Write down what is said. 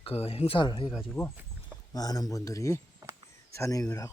그 행사를 해가지고 많은 분들이 산행을 하고.